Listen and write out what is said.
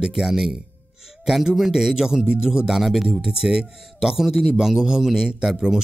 ডেকে আনে। ক্যান্টনমেন্টে যখন বিদ্রোহ দানা বেঁধে উঠেছে, তখনও তিনি বঙ্গভবনে তার।